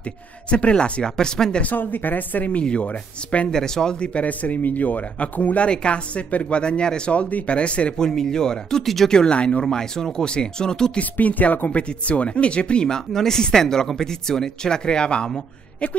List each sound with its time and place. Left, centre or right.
0.5 s speech: left
1.6 s speech: left
2.6 s speech: left
2.9 s speech: left
3.4 s speech: centre
4.1 s speech: left
5.7 s speech: left
7.2 s speech: left
8.0 s speech: centre
8.8 s speech: centre
9.1 s speech: left
11.0 s speech: left
11.7 s speech: left
12.8 s speech: centre